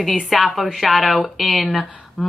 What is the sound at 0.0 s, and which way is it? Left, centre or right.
A woman's voice, centre.